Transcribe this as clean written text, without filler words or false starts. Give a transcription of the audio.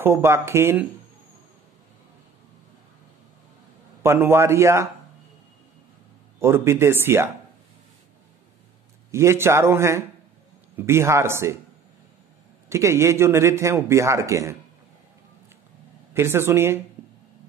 बाखिन, पनवारिया और विदेशिया, ये चारों हैं बिहार से। ठीक है, ये जो नृत्य हैं वो बिहार के हैं। फिर से सुनिए।